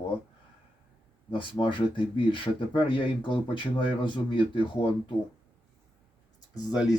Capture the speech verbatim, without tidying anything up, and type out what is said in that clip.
Насмажити більше. Тепер я інколи починаю розуміти Гонту з.